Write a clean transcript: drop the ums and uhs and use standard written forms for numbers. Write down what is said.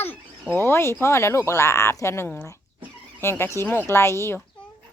โอ้ย พอแล้วลูก บักหล่าอาบเทื่อหนึ่งเลย แฮงกะขี้มูกไหลอยู่